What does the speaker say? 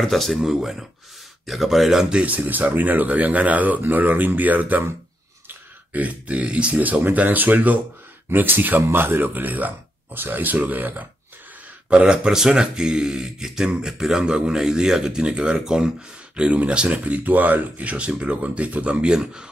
Es muy bueno. De acá para adelante se les arruina lo que habían ganado, no lo reinviertan, y si les aumentan el sueldo, no exijan más de lo que les dan. O sea, eso es lo que hay acá. Para las personas que estén esperando alguna idea que tiene que ver con la iluminación espiritual, que yo siempre lo contesto también,